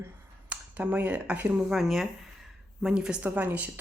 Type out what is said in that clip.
Ta moje afirmowanie, manifestowanie się.